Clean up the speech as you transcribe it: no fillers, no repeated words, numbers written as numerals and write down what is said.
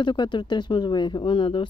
4, 3 puntos voy a dejar. 1, 2.